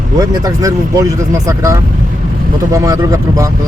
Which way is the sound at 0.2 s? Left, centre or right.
Centre.